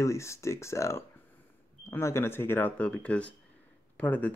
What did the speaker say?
Really sticks out. I'm not going to take it out though because part of the